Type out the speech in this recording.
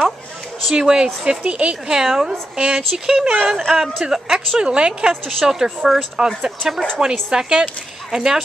She weighs 58 pounds, and she came in to the actually Lancaster shelter first on September 22nd, and now